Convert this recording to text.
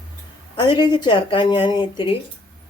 അതിലേക്ക് ചേർക്കാൻ ഞാൻ ഇത്തിരി